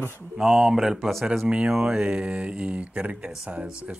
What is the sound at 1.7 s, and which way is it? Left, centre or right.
Speech, centre.